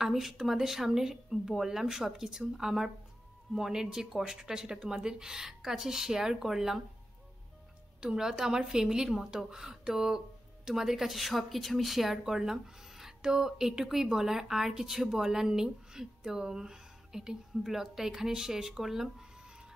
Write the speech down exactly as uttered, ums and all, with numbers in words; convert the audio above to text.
আমি তোমাদের সামনে বললাম সব কিছু, আমার মনের যে কষ্টটা সেটা তোমাদের কাছে শেয়ার করলাম। তোমরাও তো আমার ফ্যামিলির মতো, তো তোমাদের কাছে সব কিছু আমি শেয়ার করলাম। তো এটুকুই বলার, আর কিছু বলার নেই। তো এটাই, ব্লগটা এখানে শেষ করলাম।